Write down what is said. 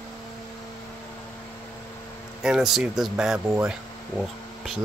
And let's see if this bad boy will play.